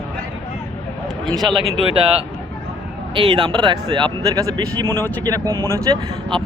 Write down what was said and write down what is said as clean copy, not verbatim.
ইনশাল্লাহ কিন্তু এটা এই দামটা রাখছে। আপনাদের কাছে বেশি মনে হচ্ছে কিনা কম মনে হচ্ছে?